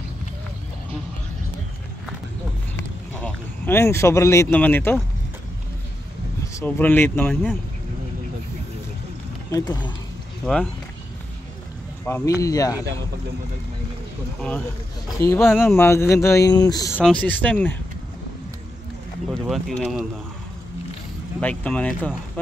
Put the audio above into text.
Oh. Ay, sobrang late naman ito. Sobrang late naman yan. Ito, diba? Pamilya. Kita mo pag lumunog may Iba, no? Magaganda yung sound system eh. O, diba? Tingnan mo to. Bike naman ito.